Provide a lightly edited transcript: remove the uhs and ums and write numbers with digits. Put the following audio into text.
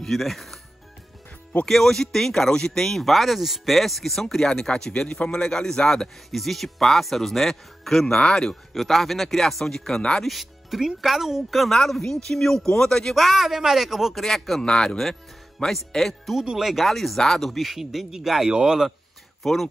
Né? Porque hoje tem, cara, hoje tem várias espécies que são criadas em cativeiro de forma legalizada. Existe pássaros, né? Canário. Eu tava vendo a criação de canário, cara, um canário 20 mil conto. Eu digo, ah, vem Maria, que eu vou criar canário, né? Mas é tudo legalizado, os bichinhos dentro de gaiola foram